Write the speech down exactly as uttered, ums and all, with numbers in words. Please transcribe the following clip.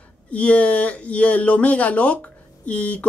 y, eh, y el Omega Lock, y con